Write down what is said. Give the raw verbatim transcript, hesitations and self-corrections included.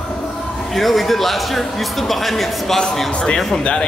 You know what we did last year? You stood behind me and spotted me on purpose. Stand from that